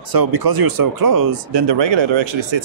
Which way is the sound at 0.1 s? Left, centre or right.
Right.